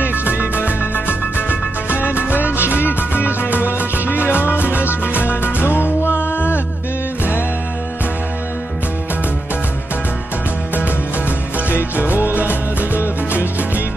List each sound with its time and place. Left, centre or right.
0.0 s music: left
12.4 s music: left